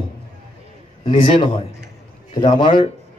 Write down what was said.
নিজে নহয়, কিন্তু আমাৰ।